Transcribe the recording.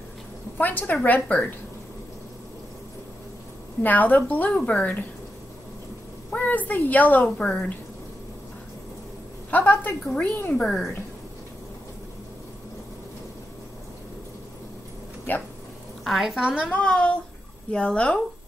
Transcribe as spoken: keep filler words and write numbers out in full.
Point to the red bird. Now the blue bird. Where is the yellow bird? How about the green bird? Yep, I found them all. Yellow,